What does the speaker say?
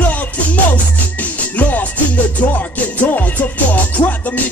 Love the most. Lost in the dark and dawn's a far cry. The